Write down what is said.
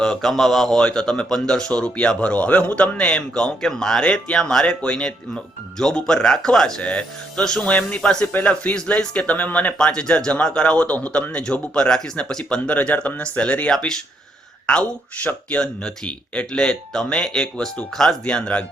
કમાવા હોય તો તમે 1500 રૂપિયા ભરો. હવે હું તમને એમ કહું કે મારે ત્યાં મારે કોઈને જોબ ઉપર રાખવા છે, તો શું હું એમની પાસે પહેલા ફીસ લઈશ કે તમે મને 5000 જમા કરાવો તો હું તમને જોબ ઉપર રાખીશ ને પછી 15,000 તમને સેલેરી આપીશ? આવું શક્ય નથી. એટલે તમે એક વસ્તુ ખાસ ધ્યાન રાખજો.